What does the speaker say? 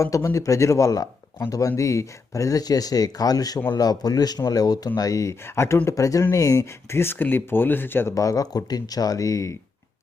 కొంతమంది ప్రజల వల్ల, కొంతమంది ప్రజలు చేసే కాలుష్యం వల్ల, పొల్యూషన్ వల్ల అవుతున్నాయి. అటువంటి ప్రజల్ని తీసుకెళ్ళి పోలీసుల చేత బాగా కొట్టించాలి.